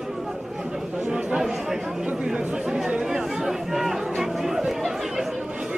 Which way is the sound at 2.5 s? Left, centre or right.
Right.